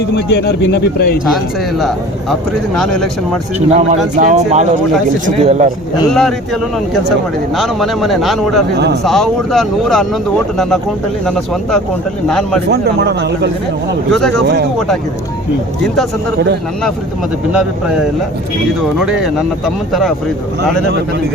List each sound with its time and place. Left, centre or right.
0.1 s speech: left
2.7 s speech: centre
3.8 s a man's voice: right
6.1 s speech: centre
8.7 s a man's voice: right
9.0 s speech: centre
11.3 s speech: centre
12.7 s a man's voice: right
14.1 s speech: centre
14.4 s a man's voice: right
17.5 s speech: centre
18.9 s speech: centre